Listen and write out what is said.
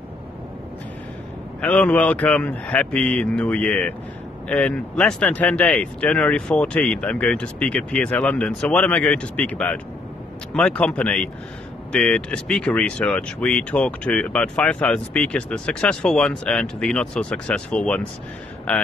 Hello and welcome, Happy New Year. In less than 10 days, January 14th, I'm going to speak at PSA London. So what am I going to speak about? My company did a speaker research. We talked to about 5,000 speakers, the successful ones and the not so successful ones.